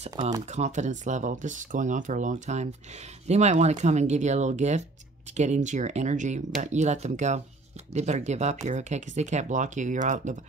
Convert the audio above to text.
Confidence level. This is going on for a long time. They might want to come and give you a little gift to get into your energy, but you let them go. They better give up here, okay? Because they can't block you. You're out.